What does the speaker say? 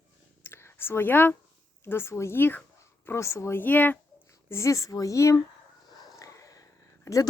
Своя до своїх, про своє, зі своїм. Для